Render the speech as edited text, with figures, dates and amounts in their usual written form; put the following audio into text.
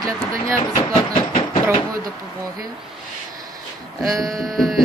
Для надання безоплатної правової допомоги.